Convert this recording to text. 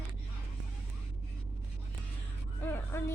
อันนี้